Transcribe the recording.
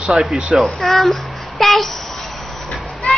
Say for yourself. That's.